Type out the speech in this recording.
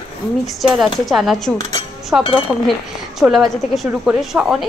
Mixture আছে, চানাচুর, সব রকমের ছোলা ভাজা থেকে শুরু করে অনেক।